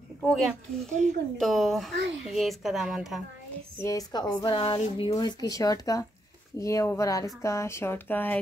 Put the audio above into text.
हो गया। तो ये इसका दामन था, ये इसका ओवरऑल व्यू है इसकी शर्ट का, ये ओवरऑल इसका शर्ट का है।